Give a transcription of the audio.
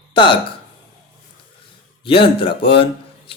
ताक. यानंतर आपण.